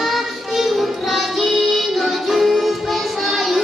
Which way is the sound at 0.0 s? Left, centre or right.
Centre.